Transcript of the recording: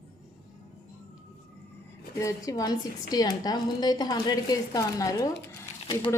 ఇది వచ్చి 160 అంట. ముందైతే 100కే ఇస్తా అన్నారు, ఇప్పుడు.